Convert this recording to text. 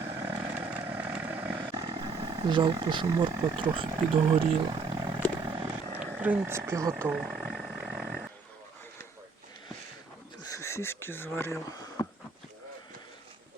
Жалко, що морква трохи підгоріла. В принципі, готово. Це сосиски зварив.